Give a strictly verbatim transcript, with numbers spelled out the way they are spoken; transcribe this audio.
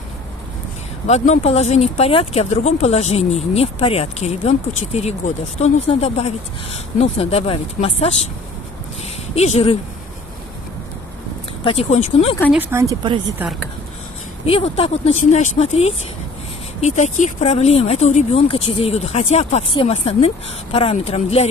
В одном положении в порядке, а в другом положении не в порядке. Ребенку четыре года. Что нужно добавить? Нужно добавить массаж и жиры. Потихонечку. Ну и, конечно, антипаразитарка. И вот так вот начинаешь смотреть, и таких проблем. Это у ребенка четыре года. Хотя по всем основным параметрам для